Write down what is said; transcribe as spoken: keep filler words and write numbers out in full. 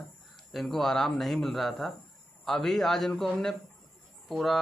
तो इनको आराम नहीं मिल रहा था। अभी आज इनको हमने पूरा।